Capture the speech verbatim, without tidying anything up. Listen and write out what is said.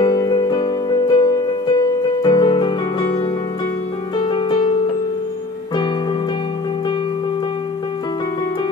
(no speech)